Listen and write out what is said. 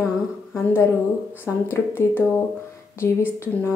అందరూ సంతృప్తితో జీవిస్తున్నారు.